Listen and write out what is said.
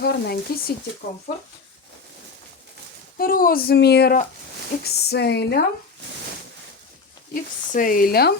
Гарненький City Comfort. Розмір XL. XL.